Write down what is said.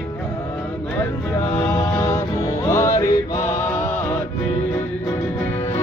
Noi siamo arrivati.